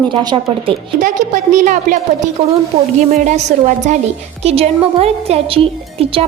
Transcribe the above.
निराशा पडते. एकदा की पत्नीला आपल्या पतीकडून पोटगी मिळण्यास सुरुवात झाली की जन्मभर त्याची तिच्या.